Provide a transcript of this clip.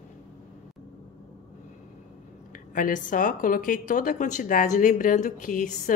Olha só, coloquei toda a quantidade, lembrando que